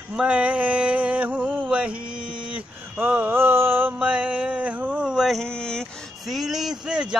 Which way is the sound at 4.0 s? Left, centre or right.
Centre.